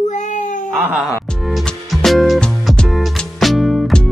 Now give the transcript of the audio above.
हाँ।